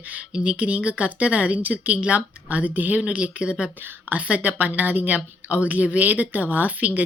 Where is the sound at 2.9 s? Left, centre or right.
Right.